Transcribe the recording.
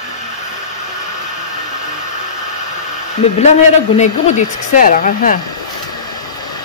Mebla iraggen-agi ur d-yettekkes ara, aha.